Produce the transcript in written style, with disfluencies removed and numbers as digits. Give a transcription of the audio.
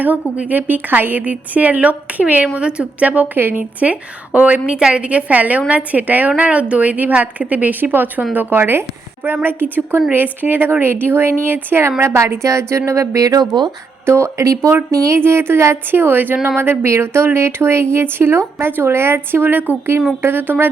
দেখো কুকিকে পি খাইয়ে দিচ্ছে, আর লক্ষ্মী মেয়ের মতো চুপচাপ ও খেয়ে নিচ্ছে। ও এমনি চারিদিকে ফেলেও না, ছেটায়ও না, আর ও দই দিয়ে ভাত খেতে বেশি পছন্দ করে। তারপর আমরা কিছুক্ষণ রেস্ট নিয়ে দেখো রেডি হয়ে নিয়েছি, আর আমরা বাড়ি যাওয়ার জন্য এবার বেরোবো। তো রিপোর্ট নিয়েই যেহেতু যাচ্ছি ওই জন্য আমাদের বেরোতেও লেট হয়ে গিয়েছিল। আমরা চলে যাচ্ছি বলে কুকির মুখটা তো তোমরা